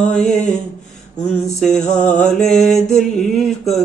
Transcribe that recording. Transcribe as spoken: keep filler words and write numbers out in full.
उनसे हाले दिल।